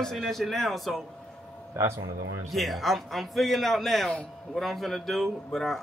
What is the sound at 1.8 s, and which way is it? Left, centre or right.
Speech, right.